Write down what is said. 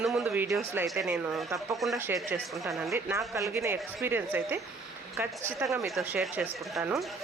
ముందు ముందు వీడియోస్లో అయితే నేను తప్పకుండా షేర్ చేసుకుంటానండి. నాకు కలిగిన ఎక్స్పీరియన్స్ అయితే ఖచ్చితంగా మీతో షేర్ చేసుకుంటాను.